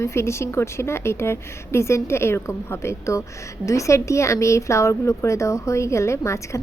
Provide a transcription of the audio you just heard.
আমি ফিনিশিং করছি না, এটার ডিজাইনটা এরকম হবে। তো দুই সাইড দিয়ে আমি এই ফ্লাওয়ারগুলো করে দেওয়া হয়ে গেলে মাঝখান।